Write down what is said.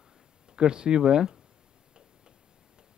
कृषि व।